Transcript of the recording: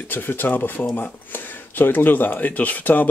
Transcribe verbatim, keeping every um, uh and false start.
To Futaba format. So it'll do that. It does Futaba.